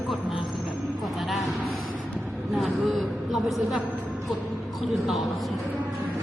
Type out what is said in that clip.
กดมาคือแบบกว่าจะได้ นานเวอร์เราไปซื้อแบบกดคนอื่นต่อนะคะ